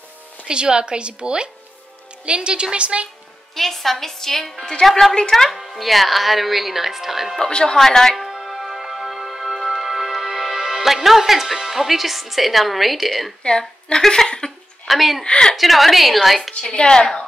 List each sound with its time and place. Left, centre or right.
0.5 s a woman's voice: centre
3.5 s speech: centre
7.3 s a woman's voice: centre
8.2 s music: centre
13.4 s a woman's voice: centre
14.9 s speech: centre
15.2 s a woman's voice: centre
15.5 s speech: centre
16.6 s a woman's voice: centre